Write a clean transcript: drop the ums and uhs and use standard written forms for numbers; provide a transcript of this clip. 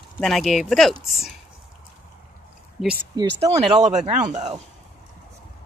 Then I gave the goats. You're spilling it all over the ground, though.